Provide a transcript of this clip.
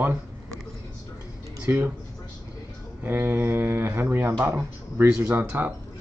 1, 2, and Henry on bottom. Breezers on top.